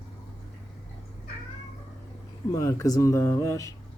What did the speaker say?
Var kızım daha var.